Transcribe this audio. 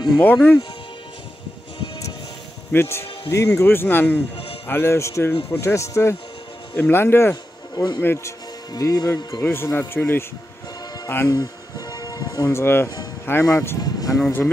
Guten Morgen mit lieben Grüßen an alle stillen Proteste im Lande und mit liebe Grüße natürlich an unsere Heimat, an unsere.